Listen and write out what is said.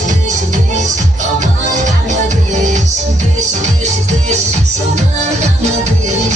দেশ দেশ আমার বাংলাদেশ, দেশ দেশ দেশ সোনার বাংলাদেশ।